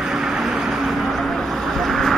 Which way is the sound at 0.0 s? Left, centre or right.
Centre.